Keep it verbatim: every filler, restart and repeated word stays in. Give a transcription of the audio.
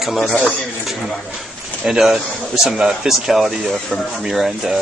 Come out hard. And uh, there's some uh, physicality uh, from, from your end. Uh,